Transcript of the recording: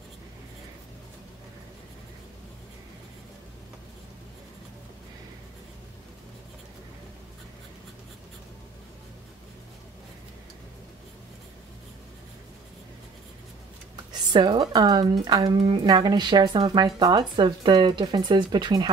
So I'm now going to share some of my thoughts of the differences between how